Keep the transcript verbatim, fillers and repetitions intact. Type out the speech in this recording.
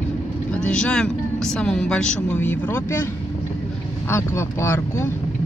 Подъезжаем к самому большому в Европе аквапарку.